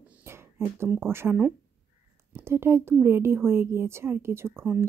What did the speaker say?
একদম কষানো। তো এটা একদম রেডি হয়ে গিয়েছে, আর কিছুক্ষণ।